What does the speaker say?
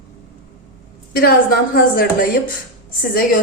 Birazdan hazırlayıp size